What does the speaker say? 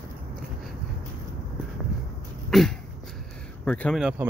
We're coming up on